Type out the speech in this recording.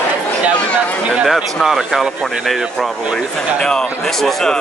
And that's not a California native, probably. No, this is.